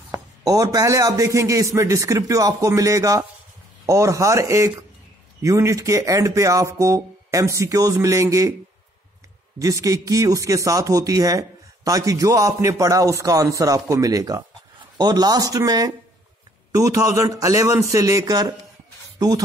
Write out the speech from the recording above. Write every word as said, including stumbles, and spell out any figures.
और पहले आप देखेंगे इसमें डिस्क्रिप्टिव आपको मिलेगा और हर एक यूनिट के एंड पे आपको एमसीक्यूज मिलेंगे जिसके की उसके साथ होती है, ताकि जो आपने पढ़ा उसका आंसर आपको मिलेगा। और लास्ट में दो हज़ार ग्यारह से लेकर।